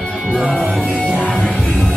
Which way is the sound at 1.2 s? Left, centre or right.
Left.